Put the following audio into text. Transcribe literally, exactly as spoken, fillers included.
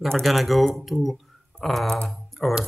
We are gonna go to uh, our.